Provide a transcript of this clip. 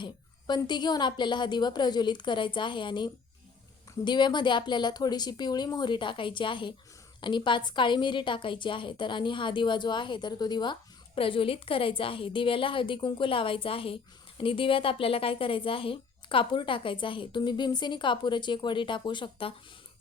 पण ती घेऊन आपल्याला हा दिवा प्रज्वलित करायचा आहे आणि दिव्यामध्ये आपल्याला थोडीशी पिवळी मोहरी टाकायची आहे आणि 5 काळी मिरी टाकायची आहे. तर आणि हा दिवा जो आहे तर तो दिवा प्रज्वलित करायचा आहे. दिव्याला हळदी कुंकू लावायचा आहे आणि दिव्यात आपल्याला काय करायचं आहे, कापूर टाकायचा आहे. तुम्ही भीमसेनी कापूराची एक वडी टाकू शकता.